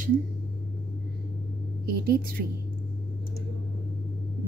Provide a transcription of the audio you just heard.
83.